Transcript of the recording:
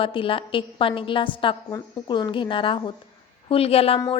सुरुवातीला एक पाणी ग्लास टाकून उकळून घेणार आहोत. हुलग्याला मोड.